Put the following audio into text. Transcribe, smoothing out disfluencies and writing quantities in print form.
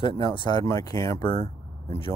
Sitting outside my camper, enjoying.